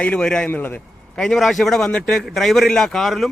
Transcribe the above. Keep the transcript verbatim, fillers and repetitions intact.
വരിക എന്നുള്ളത്. കഴിഞ്ഞ പ്രാവശ്യം ഇവിടെ വന്നിട്ട് ഡ്രൈവറില്ല കാറിലും.